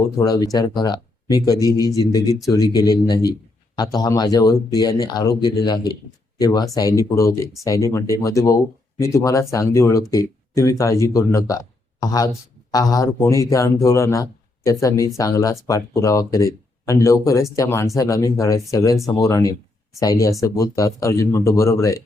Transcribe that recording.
थोडा विचार करा, मी कधीही जिंदगीत चोरी केलेली नाही. आता हा माझ्यावर प्रियाने आरोप केलेला आहे. तेव्हा सायली पुढे होते. सायली म्हणते, मधुभाऊ, मी तुम्हाला चांगली ओळखते, तुम्ही काळजी करू नका. हा हार कोणी इथे आणून ठेवला ना, त्याचा मी चांगलाच पाठपुरावा करेन आणि लवकरच त्या माणसाला मी घरात सगळ्यांसमोर आणेन. सायली असं बोलतात. अर्जुन म्हणतो, बरोबर आहे.